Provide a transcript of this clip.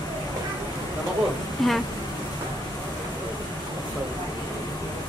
হ্যাঁ।